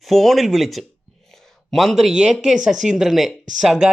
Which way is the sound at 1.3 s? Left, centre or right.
Centre.